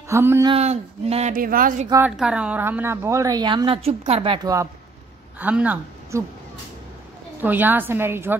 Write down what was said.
हमना, मैं अभी आवाज़ रिकॉर्ड कर रहा हूँ और हमना बोल रही है। हमना चुप कर बैठो आप, हमना चुप। तो यहाँ से मेरी छोटी।